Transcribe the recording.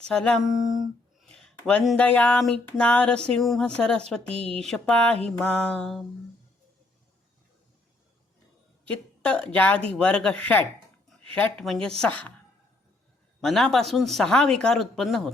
वंदयामि नारसिंह सरस्वतीश पाहि माम. चित्त जादी वर्ग षट, षट म्हणजे सहा. मनापासून सहा विकार उत्पन्न होतात.